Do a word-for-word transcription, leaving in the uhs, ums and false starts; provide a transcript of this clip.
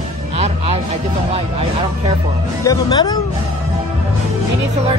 I, I, I just don't like. I, I don't care for him. You ever met him? He needs to learn.